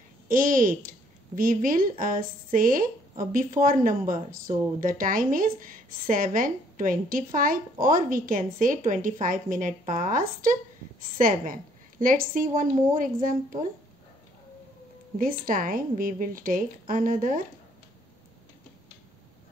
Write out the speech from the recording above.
8. We will say a before number. So the time is 7:25, or we can say 25 minutes past 7. Let's see one more example. This time we will take another.